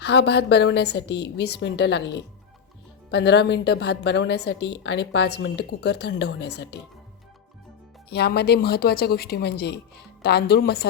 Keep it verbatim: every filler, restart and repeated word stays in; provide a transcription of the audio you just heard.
हा भात बनवण्यासाठी वीस मिनटं लागली. पंधरा मिनटं भात बनवण्यासाठी आणि पाच मिनटं कुकर थंड होण्यासाठी. यामध्ये महत्त्वाच्या गोष्टी म्हणजे तांदूळ मसाला.